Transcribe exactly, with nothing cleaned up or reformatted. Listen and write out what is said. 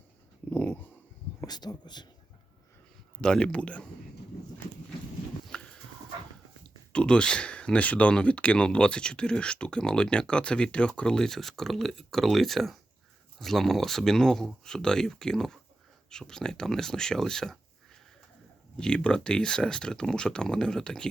Ну, ось так ось. Далі буде. Тут ось нещодавно відкинув двадцять чотири штуки молодняка, це від трьох кролиць. Ось кроли, кролиця зламала собі ногу, сюди її вкинув, щоб з неї там не знущалися її брати і сестри, тому що там вони вже такі.